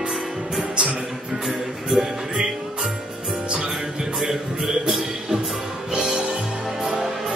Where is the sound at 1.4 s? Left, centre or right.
Right.